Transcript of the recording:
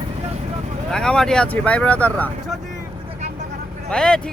রাঙামাটি আছি ভাই ব্রাদাররা। ভাই ঠিক।